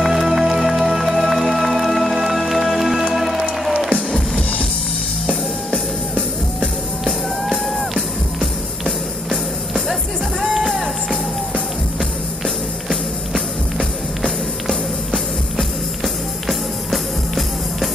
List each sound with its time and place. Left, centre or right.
0.0 s music: centre
7.1 s music: centre
13.3 s music: centre
16.0 s music: centre